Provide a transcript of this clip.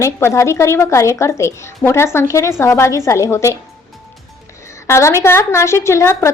अनेक पदाधिकारी व कार्यकर्ते मोठ्या संख्येने सहभागी झाले होते. आगामी काळात नाशिक जिल्ह्यात.